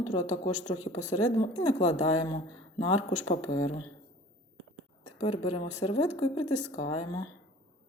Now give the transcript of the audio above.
А також трохи посередину і накладаємо на аркуш паперу. Тепер беремо серветку і притискаємо.